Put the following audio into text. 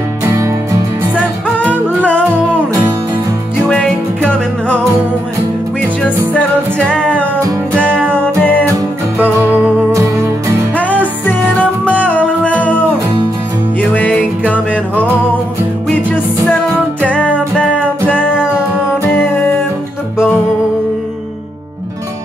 'Cause I'm all alone. You ain't coming home. We just settled down, down in the bone. I said I'm all alone. You ain't coming home. We just settled down, down, down in the bone.